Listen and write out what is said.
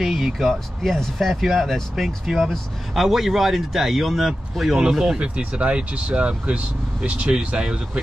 You got, yeah, there's a fair few out there. Spinx, a few others. What are you riding today? You on the, what are you on? On the 450 today, just because it's Tuesday. It was a quick